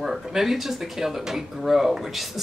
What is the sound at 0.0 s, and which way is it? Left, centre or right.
Speech, centre.